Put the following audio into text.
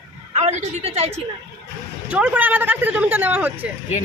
আমরা যেটা দিতে চাইছি না, জোর করে আমাদের কাছ থেকে জমিটা নেওয়া হচ্ছে।